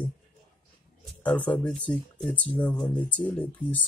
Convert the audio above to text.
Alfabetik, etil anvan metil, epi.